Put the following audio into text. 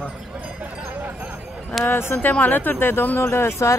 Suntem alături de domnul Soare.